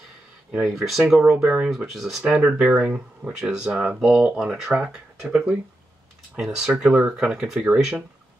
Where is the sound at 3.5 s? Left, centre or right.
Centre.